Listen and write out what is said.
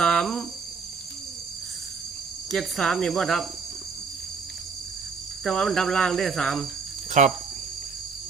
3 73นี่บ่ดับ แต่ว่ามันดับล่างได้สาม ครับ